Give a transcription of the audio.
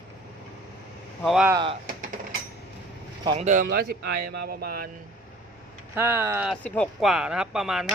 เพราะว่า ของเดิม 110i มาประมาณ 56 กว่านะครับ ประมาณ